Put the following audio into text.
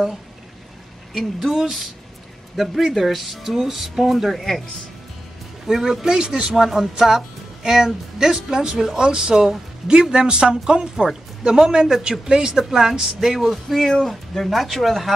Induce the breeders to spawn their eggs. We will place this one on top, and these plants will also give them some comfort. The moment that you place the plants, they will feel their natural